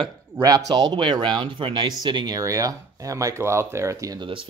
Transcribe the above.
Wraps all the way around for a nice sitting area. I might go out there at the end of this.